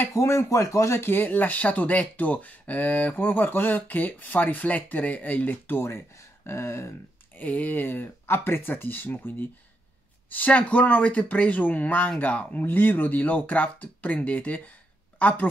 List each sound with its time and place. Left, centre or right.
0.1 s speech: left
1.0 s speech: left
5.8 s speech: left
7.3 s speech: left
10.3 s speech: left
12.6 s speech: left